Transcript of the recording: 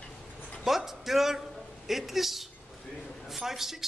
But there are at least 5, 6.